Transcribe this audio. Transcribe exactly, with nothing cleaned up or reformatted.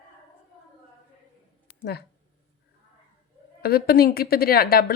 അതിപ്പോൾ നിങ്ങൾക്കിപ്പോൾ ഇത് ഡബിൾ.